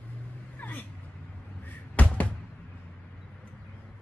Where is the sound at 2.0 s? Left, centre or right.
Left.